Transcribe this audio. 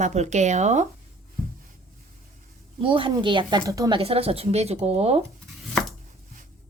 볼게요. 무 한 개 약간 도톰하게 썰어서 준비해주고.